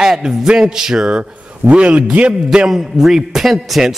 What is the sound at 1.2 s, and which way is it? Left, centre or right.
A man's voice, right.